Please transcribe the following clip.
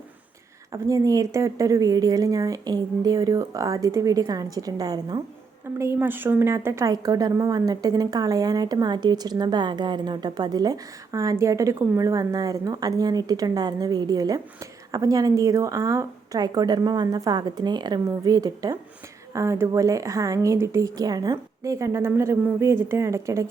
അപ്പോൾ ഞാൻ നേരത്തെ ഇട്ടൊരു വീഡിയോയിൽ ഞാൻ എന്റെ ഒരു ആദ്യത്തെ വീഡിയോ കാണിച്ചിട്ടുണ്ടായിരുന്നു. നമ്മുടെ ഈ മഷ്റൂമിനകത്ത് ട്രൈക്കോഡെർമ വന്നിട്ട് ഇതിനെ കളയാനായിട്ട് മാറ്റി വെച്ചിരുന്ന ബാഗായിരുന്നു കേട്ടോ. അപ്പോൾ അതിൽ ആദ്യമായിട്ടൊരു കുമ്മിൾ വന്നായിരുന്നു, അത് ഞാൻ ഇട്ടിട്ടുണ്ടായിരുന്നു വീഡിയോയിൽ. അപ്പോൾ ഞാൻ എന്ത് ചെയ്തു, ആ ട്രൈക്കോഡെർമ വന്ന ഭാഗത്തിനെ റിമൂവ് ചെയ്തിട്ട് ഇതുപോലെ ഹാങ് ചെയ്തിട്ടിരിക്കുകയാണ്. ഇതേ കണ്ടോ, നമ്മൾ റിമൂവ് ചെയ്തിട്ട് ഇടയ്ക്കിടയ്ക്ക്.